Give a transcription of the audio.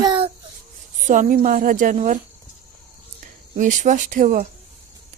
स्वामी महाराजांवर विश्वास ठेवा.